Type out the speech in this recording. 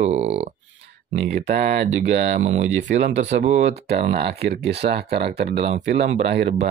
Nikita juga memuji film tersebut karena akhir kisah karakter dalam film berakhir.